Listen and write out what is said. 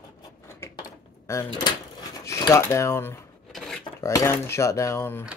And shot down. Try again, shot down.